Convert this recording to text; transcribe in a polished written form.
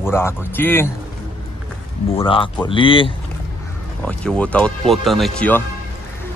Buraco aqui, buraco ali. Ó, aqui eu vou botar outro plotando aqui, ó.